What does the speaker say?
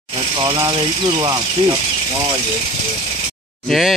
Oh no, they're little fish. Oh, yeah. Yeah.